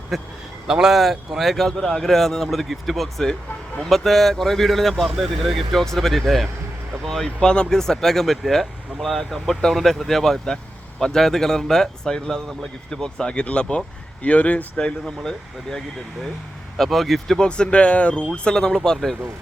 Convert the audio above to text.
നമ്മളെ കുറേ കാലത്തെ ഒരു ആഗ്രഹമാണ് നമ്മളൊരു ഗിഫ്റ്റ് ബോക്സ്. മുമ്പത്തെ കുറേ വീഡിയോയിൽ ഞാൻ പറഞ്ഞിരുന്നു ഇങ്ങനെ ഗിഫ്റ്റ് ബോക്സിനെ പറ്റിയിട്ടേ. അപ്പോൾ ഇപ്പം നമുക്കിത് സെറ്റാക്കാൻ പറ്റിയ നമ്മളെ കമ്പം ടൗണിന്റെ ഹൃദയഭാഗത്തെ പഞ്ചായത്ത് കിണറിന്റെ സൈഡിലാണ് നമ്മളെ ഗിഫ്റ്റ് ബോക്സ് ആക്കിയിട്ടുള്ളത്. അപ്പോൾ ഈ ഒരു സ്റ്റൈലിൽ നമ്മൾ റെഡിയാക്കിയിട്ടുണ്ട്. അപ്പോൾ ഗിഫ്റ്റ് ബോക്സിന്റെ റൂൾസ് എല്ലാം നമ്മൾ പറഞ്ഞിരുന്നു.